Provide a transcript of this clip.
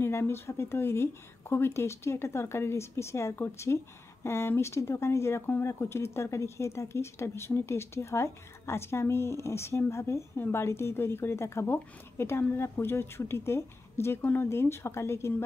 নিরামিষভাবে তৈরি খুবই টেস্টি একটা তরকারি রেসিপি শেয়ার করছি। মিষ্টির দোকানে যেরকম আমরা কচুরির তরকারি খেয়ে থাকি সেটা ভীষণই টেস্টি হয়। আজকে আমি সেমভাবে বাড়িতেই তৈরি করে দেখাবো। এটা আপনারা পুজোর ছুটিতে যে কোনো দিন সকালে কিংবা